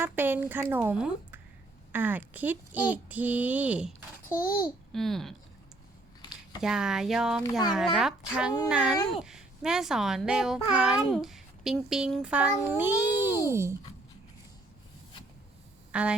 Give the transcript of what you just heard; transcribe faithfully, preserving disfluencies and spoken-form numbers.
เป็นขนม อาจคิดอีกที ที อืม อย่ายอมอย่ารับทั้งนั้น แม่สอนเร็วพลัน ปิงปิงฟังนี่ อะไร